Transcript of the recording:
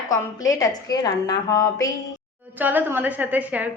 Complete, আজকে রান্না হবে। চলো তোমাদের সাথে শেয়ার।